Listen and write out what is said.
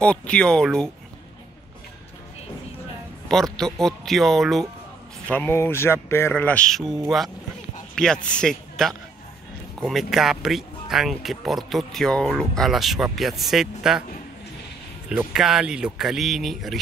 Ottiolu. Porto Ottiolu, famosa per la sua piazzetta, come Capri, anche Porto Ottiolu ha la sua piazzetta, locali, localini,